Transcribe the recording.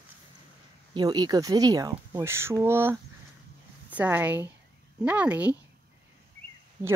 有一个 video，我说在那里。